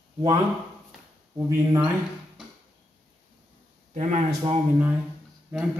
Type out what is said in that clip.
1 will be 9. 10 minus 1 will be 9. Then